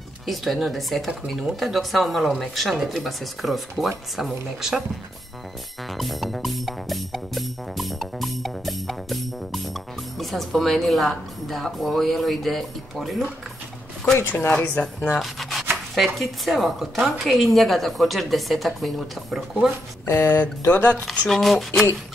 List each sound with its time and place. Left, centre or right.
0.3 s speech: centre
5.9 s speech: centre
14.1 s speech: left
14.5 s speech: centre
15.1 s rub: centre
15.9 s speech: centre
20.1 s speech: left
21.0 s speech: centre